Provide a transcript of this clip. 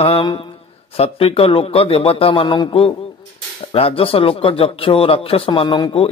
ସାତ୍ତ୍ୱିକ ଲୋକ ଦେବତାମାନଙ୍କୁ, ରାଜସ ଲୋକ ଯକ୍ଷ ଓ ରାକ୍ଷସମାନଙ୍କୁ।